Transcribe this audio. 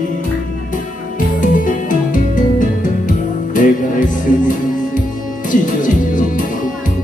내 가슴을 찢어.